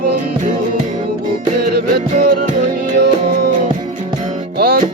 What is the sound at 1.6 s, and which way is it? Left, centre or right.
Music, right.